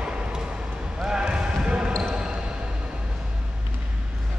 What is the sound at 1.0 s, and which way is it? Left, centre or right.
Basketball bounce, centre.